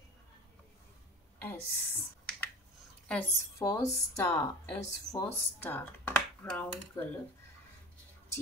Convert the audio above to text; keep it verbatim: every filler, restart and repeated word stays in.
S. S for star, S for star, brown color.